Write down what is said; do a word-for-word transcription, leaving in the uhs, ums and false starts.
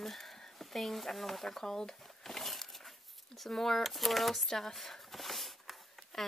things. I don't know what they're called. Some more floral stuff.